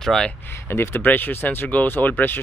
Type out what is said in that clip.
Dry. And if the pressure sensor goes, oil pressure